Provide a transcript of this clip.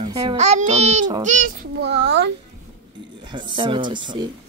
I mean this one. Ceratosaurus.